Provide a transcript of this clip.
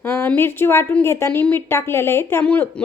मिरची वाटून घेताना मीठ टाकलेलं आहे, त्यामुळं.